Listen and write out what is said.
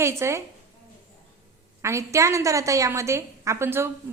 घ्यायचं आहे. आणि त्यानंतर आता यामध्ये आपण जो